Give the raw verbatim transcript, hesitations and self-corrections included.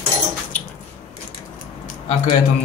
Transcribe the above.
А к этому.